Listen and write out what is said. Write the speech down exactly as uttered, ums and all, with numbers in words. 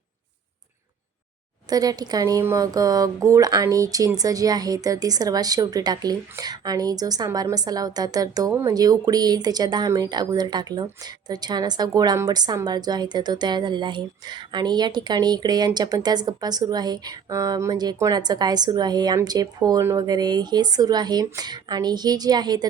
तर या ठिकाणी मग गूळ आणि चिंच जी आहे तर ती सर्वात शेवटी टाकली आणि जो सांबार मसाला होता तर तो म्हणजे उकळी येईल त्याच्या दहा मिनिट अगोदर टाकलं. तर छान असा गोड आंबट सांबार जो आहे तर तो तयार झालेला आहे. आणि या ठिकाणी इकडे यांच्या पण त्याच गप्पा सुरू आहे, म्हणजे कोणाचं काय सुरू आहे, आमचे फोन वगैरे हे सुरू आहे. आणि हे जे आहे तर.